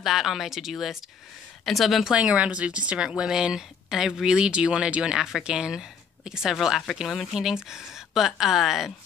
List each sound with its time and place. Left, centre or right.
0.0 s speech: centre
2.1 s a woman's voice: right; by 7.2 s centre
7.2 s speech: centre